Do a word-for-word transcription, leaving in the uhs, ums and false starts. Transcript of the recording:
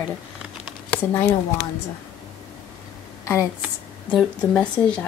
It's the Nine of Wands, and it's the, the message that